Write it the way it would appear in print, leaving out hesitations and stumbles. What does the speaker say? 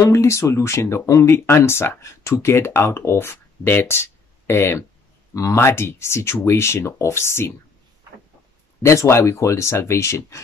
Only solution, the only answer to get out of that muddy situation of sin. That's why we call it salvation.